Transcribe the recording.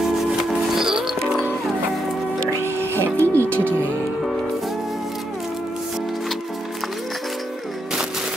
You're heavy today.